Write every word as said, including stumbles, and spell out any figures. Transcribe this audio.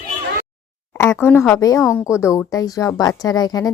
এখন হবে অঙ্ক দৌড়, তাই সব বাচ্চারা এখানে।